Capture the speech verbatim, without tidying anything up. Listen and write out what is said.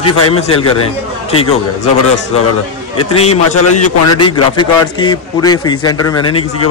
Five में cell कर रहे हैं, ठीक हो गया, ज़बरदस्त ज़बरदस्त। इतनी माशाल्लाह जी जो quantity graphic cards की पूरे हफीज़ सेंटर में मैंने नहीं किसी के।